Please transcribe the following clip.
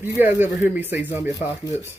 You guys ever hear me say zombie apocalypse?